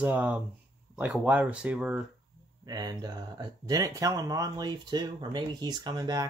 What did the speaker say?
Like a wide receiver, and didn't Kellen Mond leave too? Or maybe he's coming back.